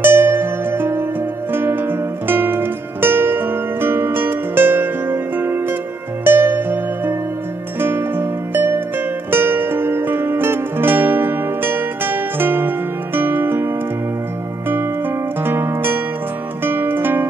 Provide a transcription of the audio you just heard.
(no speech)